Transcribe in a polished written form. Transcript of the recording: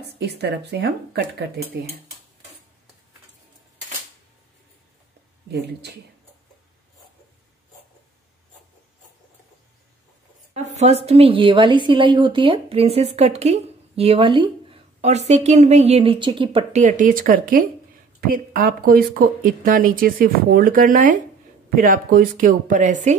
इस तरफ से हम कट कर देते हैं। ये लीजिए। अब फर्स्ट में ये वाली सिलाई होती है प्रिंसेस कट की, ये वाली, और सेकंड में ये नीचे की पट्टी अटैच करके फिर आपको इसको इतना नीचे से फोल्ड करना है, फिर आपको इसके ऊपर ऐसे।